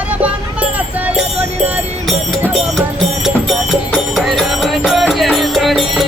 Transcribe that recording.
बानुमालाचा या दोन्ही नारी मध्ये देवा मल्हारी. भैरव जोगेश्वरी.